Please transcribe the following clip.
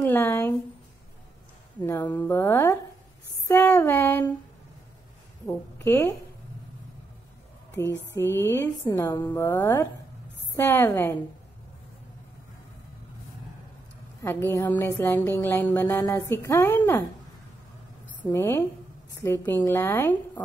Line number 7. Okay, this is number 7. आगे हमने slanting line बनाना सीखा है ना, उसमें स्लीपिंग लाइन।